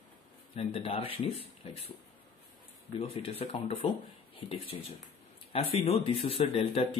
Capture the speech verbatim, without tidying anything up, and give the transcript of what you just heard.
And the direction is like so, because it is a counterflow heat exchanger. As we know, this is a delta T.